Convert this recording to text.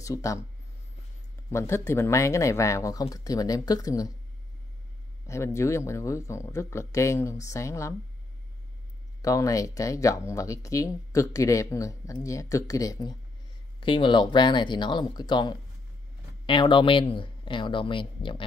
Sưu tầm. Mình thích thì mình mang cái này vào, còn không thích thì mình đem cất thì người. Thấy bên dưới không? Bên dưới còn rất là keng luôn, sáng lắm. Con này cái gọng và cái kiến cực kỳ đẹp mọi người, đánh giá cực kỳ đẹp nha. Khi mà lột ra này thì nó là một cái con Outdoor Man, Outdoor Man, dòng.